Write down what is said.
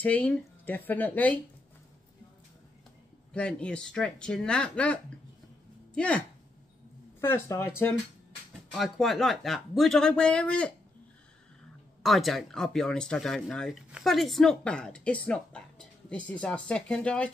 Definitely. Plenty of stretch in that, look. Yeah. First item, I quite like that. Would I wear it? I don't, I'll be honest, I don't know. But it's not bad. It's not bad. This is our second item.